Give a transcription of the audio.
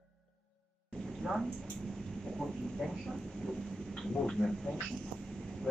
The joint, put in tension, movement tension.